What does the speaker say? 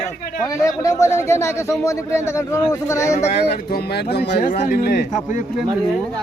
లేకుంటే పోతానికే నాకే సొమ్ము ఉంది. ఇప్పుడు ఎంత కంట్రోల్ వస్తుందా? ఎంత? 90 95 కూడా. తప్పు చెప్పలేను.